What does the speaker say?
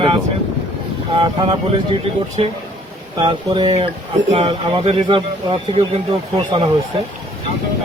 আছেন, থানা police duty করছে। তারপরে আপনার আমাদের রিজার্ভ থেকেও কিন্তু ফোর্স আনা হয়েছে।